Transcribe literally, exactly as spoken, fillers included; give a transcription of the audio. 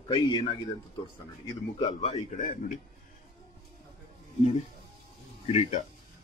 ಕೈ ಏನಾಗಿದೆ ಅಂತ ತೋರಿಸ್ತಾನೆ ನೋಡಿ. ಇದು ಮುಖ ಅಲ್ವಾ? ಈ ಕಡೆ ನೋಡಿ, ನೋಡಿ ಕಿರೀಟ.